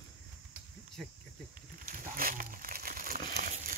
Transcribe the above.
Check, check, check.